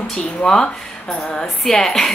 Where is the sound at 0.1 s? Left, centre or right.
Centre.